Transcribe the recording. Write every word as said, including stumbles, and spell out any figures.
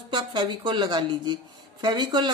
उस पर आप फेविकोल लगा लीजिए। फेविकोल।